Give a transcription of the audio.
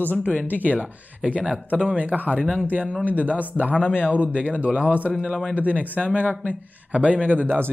2020 කියලා. ඒ කියන්නේ ඇත්තටම මේක හරිනම් තියන්න ඕනි 2019 අවුරුද්ද. ඒ කියන්නේ 12 වසරේ ඉන්න ළමයින්ට තියෙන එක්සෑම් එකක් නේ. හැබැයි මේක